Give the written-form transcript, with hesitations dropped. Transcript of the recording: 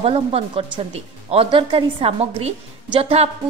ଅବଲମ୍ବନ କରିଛନ୍ତି। ଅଦରକାରୀ ସାମଗ୍ରୀ ଯଥା।